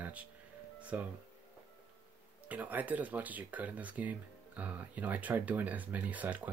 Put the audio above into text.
So, you know, I did as much as you could in this game. You know, I tried doing as many side quests.